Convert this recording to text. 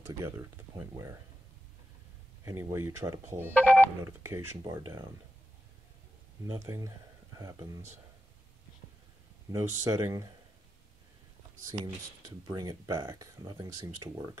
Together to the point where any way you try to pull the notification bar down, nothing happens. No setting seems to bring it back. Nothing seems to work.